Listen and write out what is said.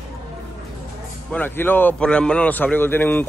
Bueno, aquí por lo menos los abrigos tienen un